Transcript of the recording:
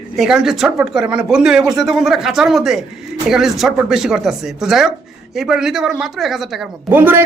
এখানে যে ছটপট করে, মানে বন্দি হয়ে পড়ছে তো বন্ধুরা খাঁচার মধ্যে, এখানে ছটপট বেশি করতেছে। তো যাই হোক, এই পারে নিতে পারো মাত্র 1000 টাকার মধ্যে। বন্ধুরা।